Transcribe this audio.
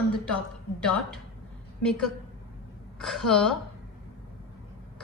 On the top dot, make a k.